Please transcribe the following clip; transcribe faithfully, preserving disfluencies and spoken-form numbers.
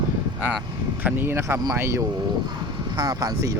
อ่าคันนี้นะครับไมล์อยู่ ห้าพันสี่